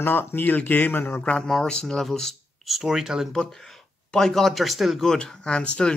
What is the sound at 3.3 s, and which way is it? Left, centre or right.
Speech, centre.